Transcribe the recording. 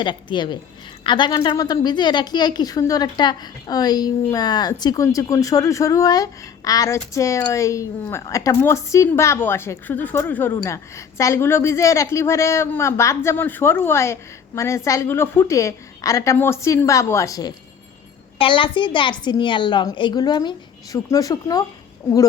রাখতে হবে। আধা ঘন্টার মতন ভিজিয়ে রাখলে হয় কি সুন্দর একটা ওই চিকুন চিকুন সরু সরু হয়, আর হচ্ছে ওই একটা মসৃণ ভাবও আসে, শুধু সরু সরু না। চালগুলো ভিজিয়ে রাখলে পরে ভাত যেমন সরু হয়, মানে চালগুলো ফুটে, আর একটা মসৃণ ভাবও আসে। এলাচি, দারচিনি আর লং এগুলো আমি শুকনো শুকনো গুঁড়ো।